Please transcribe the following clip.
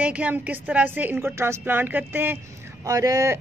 हैं कि हम किस तरह से इनको ट्रांसप्लांट करते हैं और।